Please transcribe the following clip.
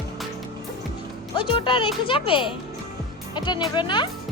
ওই যে ওটা রেখে যাবে, এটা নেবে না?